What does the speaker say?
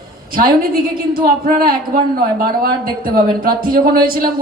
সায়নী দিকে কিন্তু আপনারা একবার নয়, বারবার দেখতে পাবেন। প্রার্থী যখন হয়েছিলাম।